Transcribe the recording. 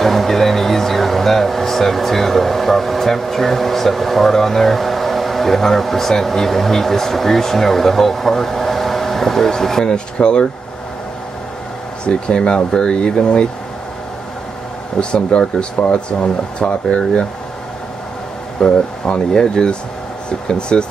Doesn't get any easier than that. Just set it to the proper temperature, set the part on there, get 100% even heat distribution over the whole part. There's the finished color. See, it came out very evenly. There's some darker spots on the top area, but on the edges it's a consistent.